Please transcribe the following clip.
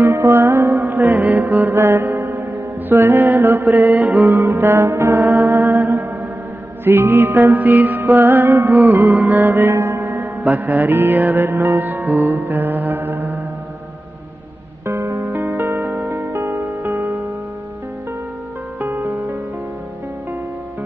Al recordar, suelo preguntar si Francisco alguna vez bajaría a vernos jugar.